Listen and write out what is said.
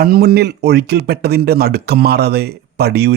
കൺമുന്നിൽ ഒഴുക്കിൽപ്പെട്ടതിന്റെ നടുക്കം മാറാതെ പടിയൂരിലെ